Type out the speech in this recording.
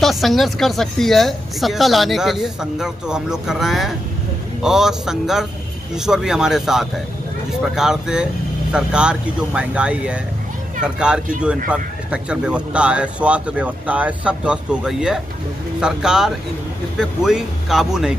संघर्ष कर सकती है सत्ता लाने के लिए? संघर्ष तो हम लोग कर रहे हैं और संघर्ष ईश्वर भी हमारे साथ है। जिस प्रकार से सरकार की जो महंगाई है, सरकार की जो इंफ्रास्ट्रक्चर व्यवस्था है, स्वास्थ्य व्यवस्था है, सब ध्वस्त हो गई है। सरकार इस पर कोई काबू नहीं।